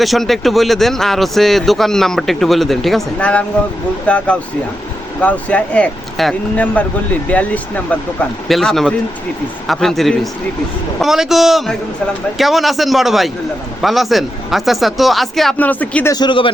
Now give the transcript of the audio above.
লোকেশনটা একটু বলে দেন আর হচ্ছে দোকান নাম্বারটা একটু বলে দেন, ঠিক আছে? নারায়ণগঞ্জ ভুলতা গাউসিয়া, গাউসিয়া 1, 1। 3 নম্বর গল্লি, 42 নম্বর দোকান। 42 নম্বর। Afrin three piece. Afrin three piece. Three piece. আসসালামু আলাইকুম। ওয়ালাইকুম সালাম ভাই। কেমন আছেন বড় ভাই? আলহামদুলিল্লাহ ভালো। ভালো আছেন? আচ্ছা আচ্ছা, তো আজকে আপনার হচ্ছে কি দিয়ে শুরু করবেন?